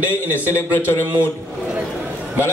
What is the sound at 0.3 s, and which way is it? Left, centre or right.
Speech, left.